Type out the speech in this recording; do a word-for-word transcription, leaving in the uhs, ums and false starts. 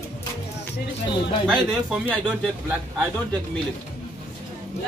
By the way, for me, I don't take black. I don't take milk.